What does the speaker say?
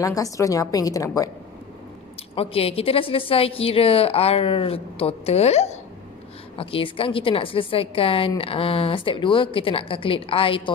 Langkah seterusnya apa yang kita nak buat? Okey, kita dah selesai kira R total. Okey, sekarang kita nak selesaikan step 2, kita nak calculate I total.